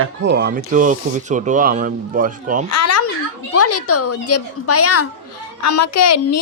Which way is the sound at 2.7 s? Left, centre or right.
Left.